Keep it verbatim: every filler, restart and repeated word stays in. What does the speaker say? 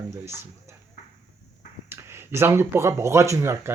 되어 있습니다. 이상육보가 뭐가 중요할까요?